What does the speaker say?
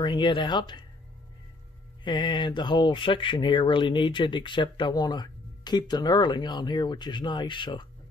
Bring it out, and the whole section here really needs it, except I want to keep the knurling on here, which is nice. So